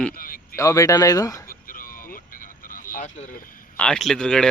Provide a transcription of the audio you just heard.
ಯಾವ ಬೆಟ್ಟನ ಇದು? ಹಾಸ್ಟ್ಲ್ ಎದುರುಗಡೆ.